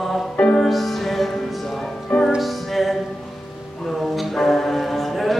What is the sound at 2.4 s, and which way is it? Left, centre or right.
Music, centre.